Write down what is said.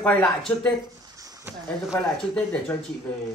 Quay lại trước Tết. Em sẽ quay lại trước Tết để cho anh chị về.